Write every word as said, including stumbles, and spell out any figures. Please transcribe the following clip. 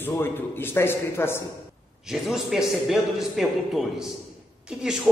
dezoito, está escrito assim: Jesus, percebendo-lhes, perguntou-lhes: que